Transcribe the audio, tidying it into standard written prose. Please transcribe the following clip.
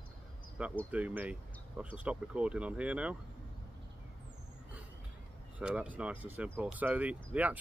That will do me. So I shall stop recording on here now. So that's nice and simple. So the actual